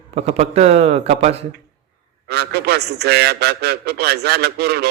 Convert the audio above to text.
फक्त कपास. हा, कपासच आहे आता. कपास झाला कोरडवाहू.